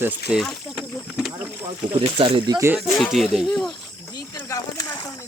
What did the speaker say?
আস্তে পুকুরের চারিদিকে ছিটিয়ে দেই।